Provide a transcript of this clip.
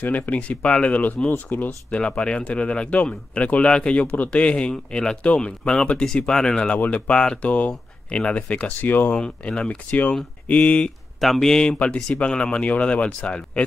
Principales de los músculos de la pared anterior del abdomen. Recordar que ellos protegen el abdomen. Van a participar en la labor de parto, en la defecación, en la micción y también participan en la maniobra de Valsalva.